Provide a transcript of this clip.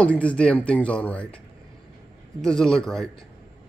Don't think this damn thing's on right. It doesn't look right.